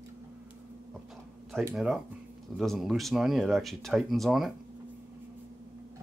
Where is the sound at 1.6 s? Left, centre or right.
Centre.